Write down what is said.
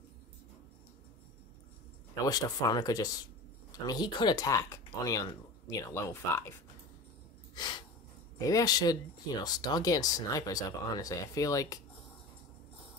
I wish the farmer could just... I mean, he could attack only on, you know, level 5. Maybe I should, you know, start getting snipers up, honestly. I feel like...